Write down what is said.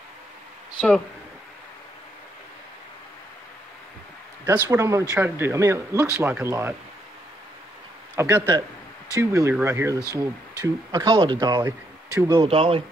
So that's what I'm going to try to do. I mean, it looks like a lot. I've got that two-wheeler right here, this little two, I call it a dolly, two-wheel dolly.